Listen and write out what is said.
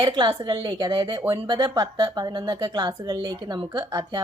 higher ക്ലാസ്സുകളിലേക്ക്, അതായത് 9, 10, 11 ഒക്കെ ക്ലാസ്സുകളിലേക്ക് നമുക്ക്